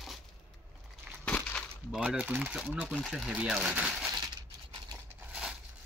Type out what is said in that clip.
Border கொஞ்சம் இன்னும் கொஞ்சம் ஹெவியாக வரும்.